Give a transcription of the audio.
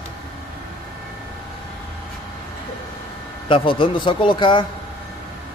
Tá faltando só colocar.